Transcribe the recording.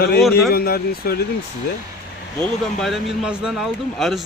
Parayı niye Oradan gönderdiğini söyledim size. Bolu'dan Bayram Yılmaz'dan aldım. Arız.